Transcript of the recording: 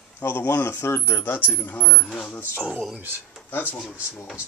Oh, the 1 1/3 there, that's even higher. Yeah, that's true. Oh, let me see. That's one of the smallest.